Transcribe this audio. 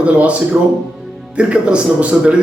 வாசிக்கிறோம். தீர்க்கதரிசன புத்தகத்தை.